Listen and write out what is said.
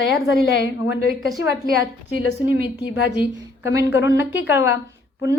तयार झालेली आहे. मंडळी, कशी वाटली आजची लसुणी मेथी भाजी कमेंट करून नक्की कळवा. पुन्हा.